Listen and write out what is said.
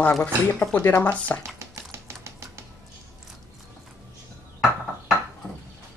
Água fria para poder amassar.